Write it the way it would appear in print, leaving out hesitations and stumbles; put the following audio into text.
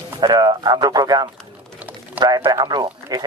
र हाम्रो प्रोग्राम प्राय प्राय हाम्रो।